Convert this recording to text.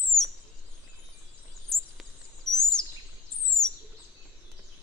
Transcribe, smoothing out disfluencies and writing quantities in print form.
(no speech)